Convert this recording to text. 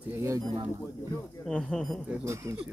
Ɛyɛ adwuma ma. Sɛ ɔtɔ nsuo.